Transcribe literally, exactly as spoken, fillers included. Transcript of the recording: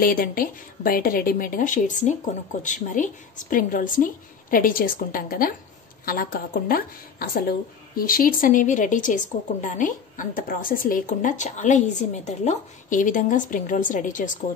లేదంటే బయట రెడీమేడ్గా షీట్స్ని కొనుక్కొచ్చి మరి స్ప్రింగ్ రోల్స్ని రెడీ చేసుకుంటాం కదా. అలా కాకుండా అసలు ఈ షీట్స్ అనేవి రెడీ చేసుకోకుండానే అంత ప్రాసెస్ లేకుండా చాలా ఈజీ మెథడ్లో ఏ విధంగా spring rolls ready చేసుకోవచ్చు.